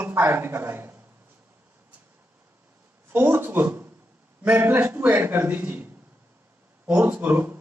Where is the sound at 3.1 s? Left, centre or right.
Right.